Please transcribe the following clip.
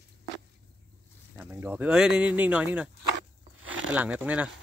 แมงดอเอ้ยนิ่งหน่อยนิ่งหน่อย ข้างหลังเนี่ยตรงนี้นะ